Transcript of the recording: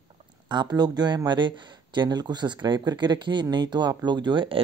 आप लोग जो है हमारे चैनल को सब्सक्राइब करके रखिए, नहीं तो आप लोग जो है।